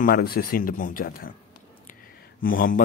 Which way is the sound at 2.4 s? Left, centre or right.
Left.